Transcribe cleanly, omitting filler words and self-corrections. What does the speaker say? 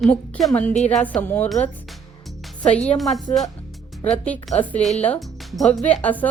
मुख्य मंदिरासमोरच संयमाचं प्रतीक असलेलं भव्य असं.